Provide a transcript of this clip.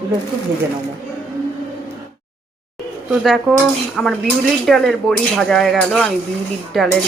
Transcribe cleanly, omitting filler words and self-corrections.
এগুলো একটু ভেজে নেবো। তো দেখো আমার বিউলির ডালের বড়ি ভাজা হয়ে গেল। আমি বিউলির ডালের